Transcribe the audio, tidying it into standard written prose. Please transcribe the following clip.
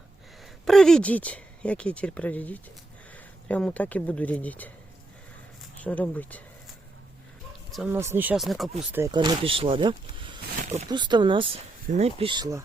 Прорядіть. Як її тепер прорядіть? Прямо так і буду рядити. Що робити? Це у нас нещасна капуста, яка не пішла, да? Капуста в нас не пішла.